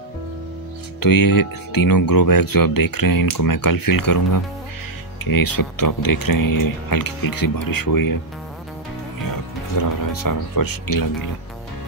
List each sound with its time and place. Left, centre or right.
1.0 s speech: left
9.8 s speech: left